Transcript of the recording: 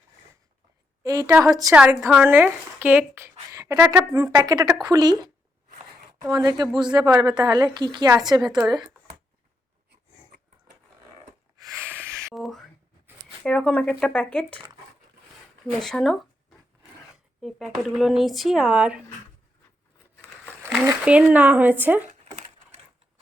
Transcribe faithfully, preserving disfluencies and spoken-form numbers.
এইটা হচ্ছে আরেক ধরনের কেক। এটা একটা প্যাকেট, একটা খুলি, তোমাদেরকে বুঝতে পারবে তাহলে কি কি আছে ভেতরে। তো এরকম এক একটা প্যাকেট মেশানো, এই প্যাকেটগুলো নিয়েছি। আর এখানে পেন না হয়েছে।